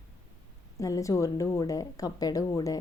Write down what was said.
നല്ല ചോറിന്റെ കൂടെ, കപ്പയുടെ കൂടെ.